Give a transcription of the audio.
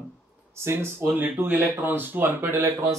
Since only two electrons, two unpaired electrons.